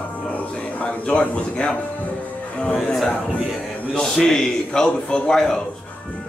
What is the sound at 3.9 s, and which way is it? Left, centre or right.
A man's voice, centre.